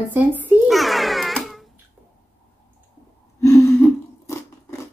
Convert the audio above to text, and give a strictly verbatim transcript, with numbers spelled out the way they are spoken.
Sensi.